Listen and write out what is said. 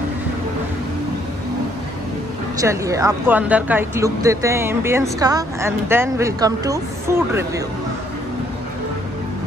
चलिए आपको अंदर का एक लुक देते हैं एम्बियंस का, and then will come to food review.